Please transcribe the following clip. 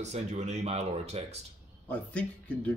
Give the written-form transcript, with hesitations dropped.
Send you an email or a text? I think you can do